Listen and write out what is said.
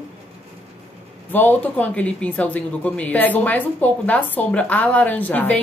Volto com aquele pincelzinho do começo. Pego mais um pouco da sombra alaranjada e